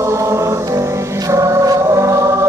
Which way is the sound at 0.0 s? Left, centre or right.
Right.